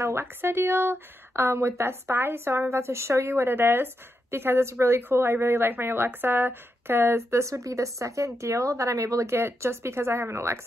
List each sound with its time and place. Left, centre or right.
0.2 s speech: right